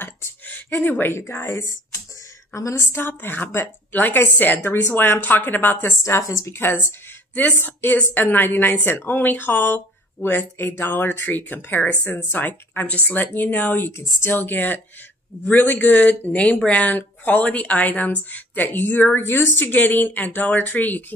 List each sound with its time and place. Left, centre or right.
0.0 s a sound: left
1.1 s speech: left
6.0 s speech: left
6.5 s speech: left